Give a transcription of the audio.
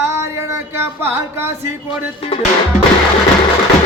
எனக்கு பால் காசி கொடுத்திடுவார்.